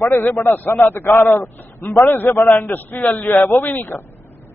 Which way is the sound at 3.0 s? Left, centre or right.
Left.